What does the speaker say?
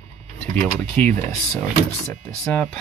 to be able to key this. So we're going to set this up.